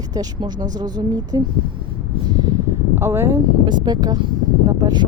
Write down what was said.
Теж можна зрозуміти. Але безпека на першому.